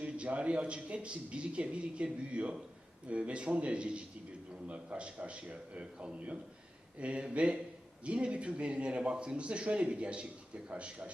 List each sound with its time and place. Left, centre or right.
0.0 s a man's voice: right